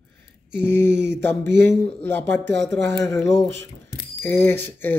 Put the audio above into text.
Y también la parte de atrás del reloj es